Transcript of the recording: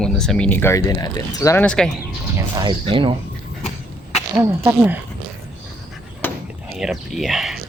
Muna sa mini garden natin. So tara na, Sky. Ayan, kahit na yun, oh. Tara na, tara na. Ang hirap iya.